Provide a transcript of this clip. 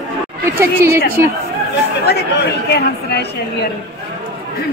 कुछ अच्छी अच्छी। वो देखो, मिलके हंस रहा है शैली।